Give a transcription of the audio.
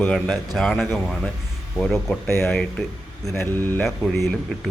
കണ്ട ചാണകമാണ് ഓരോ കൊട്ടയായിട്ട് ഇതിനെല്ലാ കുഴിയിലും ഇട്ട്.